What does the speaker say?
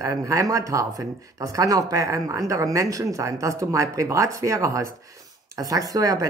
Ein Heimathafen. Das kann auch bei einem anderen Menschen sein, dass du mal Privatsphäre hast. Das sagst du ja bei